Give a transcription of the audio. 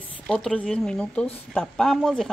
Otros 10 minutos tapamos, dejamos.